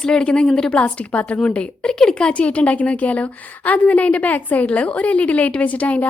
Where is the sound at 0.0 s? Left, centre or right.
Centre.